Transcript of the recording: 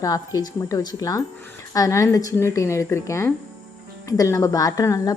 Half கேஜிக்கு மட்டும் வச்சுக்கலாம். அதனால் இந்த சின்ன டின் எடுத்திருக்கேன். இதில் நம்ம பேட்டரை நல்லா